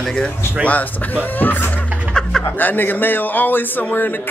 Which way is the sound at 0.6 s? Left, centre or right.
Right.